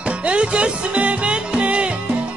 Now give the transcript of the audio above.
الجسم مني.